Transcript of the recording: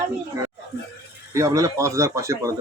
हे आपल्याला 5500 पर्यंत.